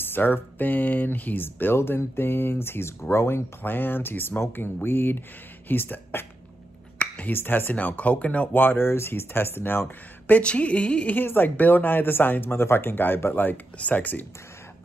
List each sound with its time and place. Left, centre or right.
0.0 s speech: left
3.0 s speech: left
3.6 s speech: left
7.2 s speech: left
7.7 s speech: left
8.5 s speech: left
10.4 s speech: left
11.1 s speech: left